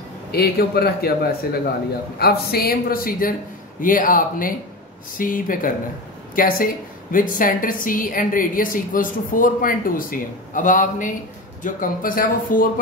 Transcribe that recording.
ए के ऊपर रख के अब ऐसे लगा लिया आपने। अब सेम प्रोसीजर ये आपने सी पे करना है। कैसे? With centre C and radius equals to 4.2 cm। अब आपने जो कंपास है वो 4.